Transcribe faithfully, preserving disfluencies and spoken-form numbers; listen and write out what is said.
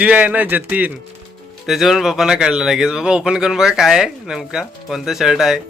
आहे ना जतीन, त्याच्यावरून पप्पांना कळलं लगेच. बाबा, ओपन करून बघा काय आहे नेमका, कोणता शर्ट आहे.